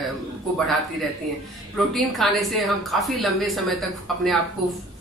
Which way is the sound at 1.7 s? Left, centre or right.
Centre.